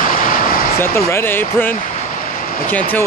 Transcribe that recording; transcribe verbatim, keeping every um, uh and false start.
He's got the red apron. I can't tell.